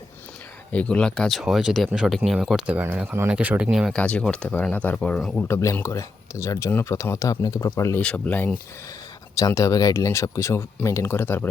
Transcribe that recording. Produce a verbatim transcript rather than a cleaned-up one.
এইগুলা কাজ হয় যদি আপনি সঠিক নিয়মে করতে পারেন। এখন অনেকে সঠিক নিয়মে কাজই করতে পারে না, তারপর উল্টো ব্লেম করে। তো যার জন্য প্রথমত আপনাকে প্রপারলি এইসব লাইন জানতে হবে, গাইডলাইন সব কিছু মেনটেন করে তারপরে।